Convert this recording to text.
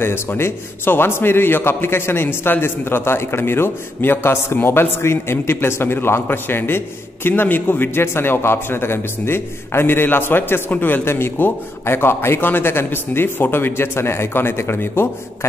చేసుకోండి. So once మీరు ఈ యొక్క అప్లికేషన్ ఇన్స్టాల్ చేసిన తర్వాత ఇక్కడ మీరు మీ యొక్క mobile screen empty place లో మీరు లాంగ్ ప్రెస్ చేయండి. కింద మీకు విడ్జెట్స్ అనే ఒక ఆప్షన్ అయితే కనిపిస్తుంది. అండ్ మీరు ఇలా స్వైప్ చేసుకుంటూ వెళ్తే మీకు ఆ యొక్క ఐకాన్ అయితే కనిపిస్తుంది. ఫోటో విడ్జెట్స్ అనే ఐకాన్ అయితే ఇక్కడ మీకు.